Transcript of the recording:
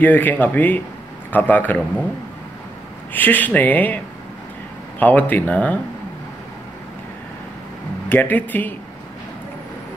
Video එකෙන් අපි කතා කරමු ශිෂ්ණයේ පවතින ගැටිති.